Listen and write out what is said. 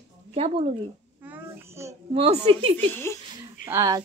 क्या बोलोगी? मौसी।